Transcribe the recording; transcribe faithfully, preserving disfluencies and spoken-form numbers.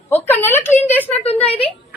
ఒక్క నెల క్లీన్ చేసినట్టుందా ఇది?